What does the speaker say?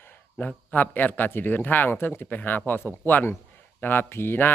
นะครับ แอดก็สิเดินทางเทิงสิไปหาพ่อสมควรนะครับ ผีนา